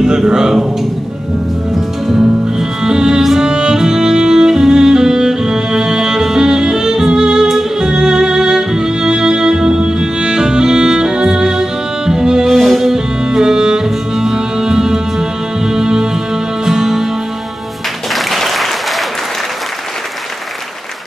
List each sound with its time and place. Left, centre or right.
0.0 s speech: right
2.8 s music: right
7.4 s music: centre
7.9 s music: centre
12.4 s music: centre
12.9 s music: right
16.6 s music: centre
18.1 s applause: centre